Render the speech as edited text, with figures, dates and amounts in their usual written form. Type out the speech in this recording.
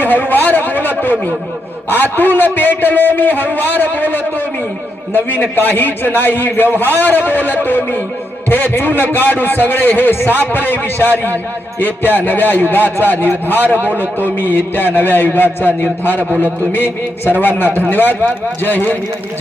हळुवार बोलतो मी, आतून पेटलो मी हळुवार बोलतो मी, नवीन काहीच नाही व्यवहार बोलतो मी, ठेचून काढू सगळे हे सापरे विषारी, येत्या नव्या युगाचा निर्धार बोलतो मी, येत्या नव्या युगाचा निर्धार बोलतो मी. सर्वांना धन्यवाद. जय हिंद.